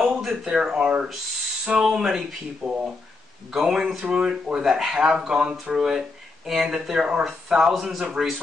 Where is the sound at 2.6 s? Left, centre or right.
Right.